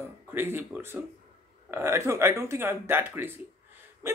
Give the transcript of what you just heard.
Crazy person. I don't think I'm that crazy. Maybe.